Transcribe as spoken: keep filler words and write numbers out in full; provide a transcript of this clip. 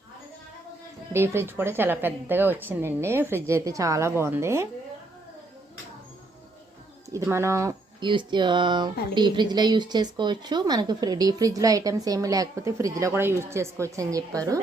D fridge కూడా చాలా పెద్దగా వచ్చిందండి. ఫ్రిడ్జ్ అయితే చాలా బాగుంది. ఇది మనం యూస్ డీ ఫ్రిడ్జ్లో యూస్ చేసుకోవచ్చు. మనకు డీ ఫ్రిడ్జ్లో ఐటమ్స్ ఏమీ లేకపోతే ఫ్రిడ్జ్లో కూడా యూస్ చేసుకోవచ్చు అని చెప్పారు.